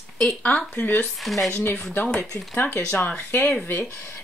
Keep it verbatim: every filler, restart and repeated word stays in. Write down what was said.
Et en plus, imaginez-vous donc, depuis le temps que j'en rêvais,